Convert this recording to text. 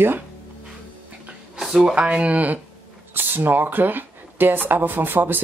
Hier so ein Snorkel, der ist aber von vor bis